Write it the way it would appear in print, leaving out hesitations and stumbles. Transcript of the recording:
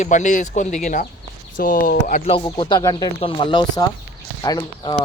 బండి తీసుకొని దిగిన. సో అట్లా ఒక కొత్త కంటెంట్తో మళ్ళీ వస్తా. అండ్.